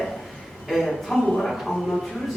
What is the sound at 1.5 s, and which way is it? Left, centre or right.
Speech, centre.